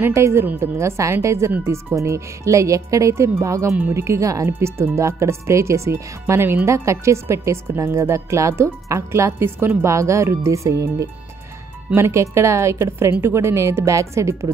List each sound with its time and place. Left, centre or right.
0.0 s speech: right